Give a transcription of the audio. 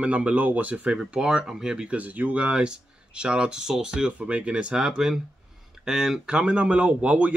Comment down below what's your favorite part. I'm here because of you guys. Shout out to SoulSteel for making this happen. And comment down below what would